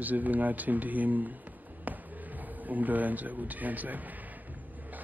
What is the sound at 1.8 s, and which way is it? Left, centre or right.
Music, right.